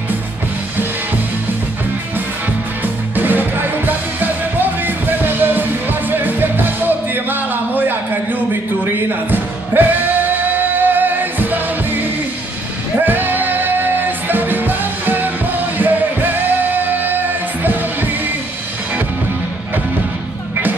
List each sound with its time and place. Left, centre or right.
2.8 s music: right